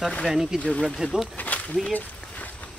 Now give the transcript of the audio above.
सतर्क रहने की ज़रूरत है दोस्त। अभी ये।